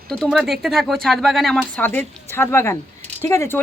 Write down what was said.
তো তোমরা দেখতে থাকো ছাদ বাগানে, আমার ছাদের ছাদ বাগান, ঠিক আছে?